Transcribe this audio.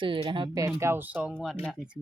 ตื้อนะคะ 89 สองงวดแล้ว